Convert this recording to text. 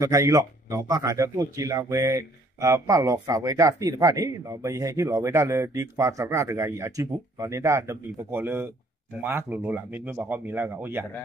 ခါအံၤလီၤ. ဘၣ်ဃးဒီးကျိၣ်စ့လၢအဝဲ မၢလီၤဃာ်ဝဲဒၣ်သ့ၣ်တဖၣ်န့ၣ် မ့ၢ်ယဟဲဟ့ၣ်လီၤဝဲဒၣ်လၢဒ့ခွါသရၣ်တဂၤအံၤအစုပူၤ န့ၣ်ဒၣ်နမံၤပကိးလၢ Mark လိၤလိၤလၢ မ့တမ့ၢ်ဘၣ်ဃီမံၤလၢအဂၤအိၣ်ယၤ